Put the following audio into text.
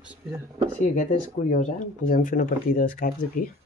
Espera. Sí, aquest és curiós, eh? Podem fer una partida d'escacs aquí.